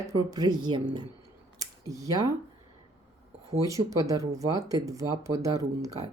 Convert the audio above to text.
Про приємне. Я хочу подарувати два подарунка.